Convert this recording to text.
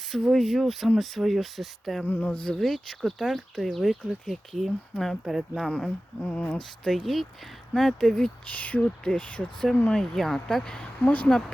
Саме свою системну звичку, так, той виклик, який перед нами стоїть, знаєте, відчути, що це моя, так, можна.